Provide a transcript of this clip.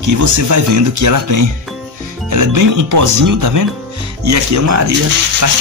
Que você vai vendo que ela tem. Ela é bem um pozinho, tá vendo? E aqui é uma areia.